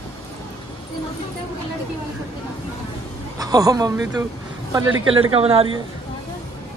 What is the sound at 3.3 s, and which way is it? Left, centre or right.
Speech, centre.